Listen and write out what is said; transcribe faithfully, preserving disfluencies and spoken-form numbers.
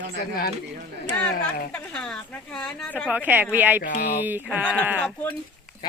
ซะงั้น น่ารักอีกต่างหากนะคะน่ารัก เฉพาะแขก วี ไอ พี ค่ะ ก็ต้องขอบคุณ